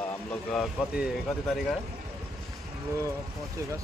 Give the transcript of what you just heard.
हम लोग कति तारीख है? हम लोग पहुंचेगा।